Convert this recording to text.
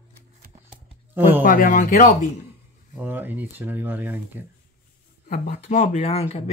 Poi qua abbiamo anche Robin. Ora iniziano ad arrivare anche la Batmobile anche.